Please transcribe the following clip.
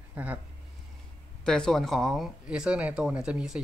นะครับ แต่ส่วนของ Acer Nitro เนี่ยจะมี